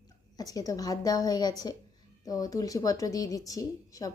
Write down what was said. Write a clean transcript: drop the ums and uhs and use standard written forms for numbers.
আজকে তো ভাত দেওয়া হয়ে গেছে, তো তুলসীপত্র দিয়ে দিচ্ছি সব।